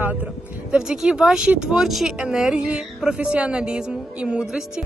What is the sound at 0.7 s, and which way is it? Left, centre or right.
A woman's voice, centre.